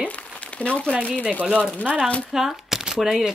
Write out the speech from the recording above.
Tenemos por aquí de color naranja, por ahí de